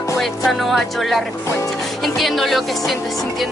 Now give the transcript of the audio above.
Cuesta, no hallo la respuesta. Entiendo lo que sientes sintiendo.